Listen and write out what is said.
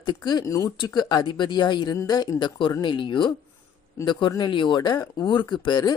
100க்கு அதிபதியாக இருந்த இந்த கொர்நேலியுவோட ஊருக்கு பேர்